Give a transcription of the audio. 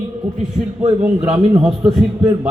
কুটির শিল্প এবং গ্রামীণ হস্তশিল্পের।